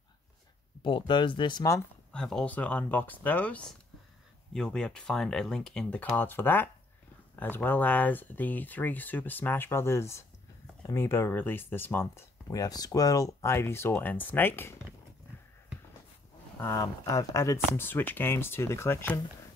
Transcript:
Bought those this month. I have also unboxed those. You'll be able to find a link in the cards for that, as well as the 3 Super Smash Bros. Amiibo released this month. We have Squirtle, Ivysaur, and Snake. I've added some Switch games to the collection.